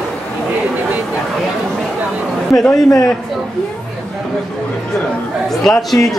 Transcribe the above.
Dojíme. Stlačiť.